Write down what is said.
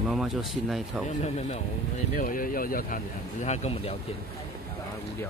妈妈就信那一套。没有没有没有没有，我们也没有要他怎样，只是他跟我们聊天，然后无聊。